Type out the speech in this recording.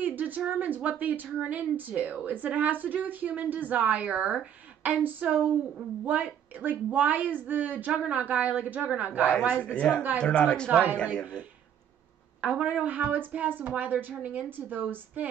Determines what they turn into. It's that it has to do with human desire. And so what, like, why is the Juggernaut guy like a Juggernaut guy? Why is the tongue guy the They're not tongue guy? Like, explaining any of it. I want to know how it's passed and why they're turning into those things.